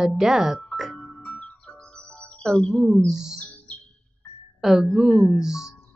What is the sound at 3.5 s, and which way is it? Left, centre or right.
Music, left.